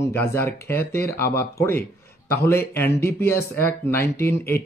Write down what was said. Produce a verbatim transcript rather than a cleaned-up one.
গাঁজার ক্ষেতের আবাদ করে, তাহলে N D P S Act nineteen.